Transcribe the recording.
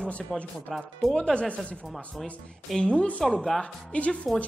Você pode encontrar todas essas informações em um só lugar e de fonte.